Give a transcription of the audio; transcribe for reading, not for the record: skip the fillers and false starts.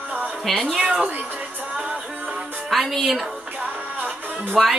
Can you? I mean, why